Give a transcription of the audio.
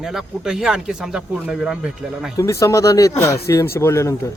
याला कुठेही आणखी समजा पूर्णविराम भेटलेला नाही. तुम्ही समाधानी आहेत का सीएमसी बोलल्यानंतर?